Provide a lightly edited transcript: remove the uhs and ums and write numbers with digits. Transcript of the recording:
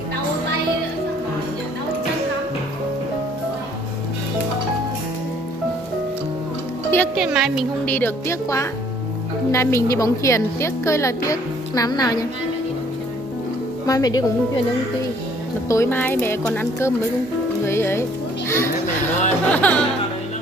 Đau tay nữa, đau chân lắm. Tiếc cái mai mình không đi được, tiếc quá. Hôm nay mình đi bóng chuyền, tiếc cơi là tiếc lắm nào nhỉ. Mai mẹ đi bóng chuyền công ty. Mà tối mai mẹ còn ăn cơm với người ấy.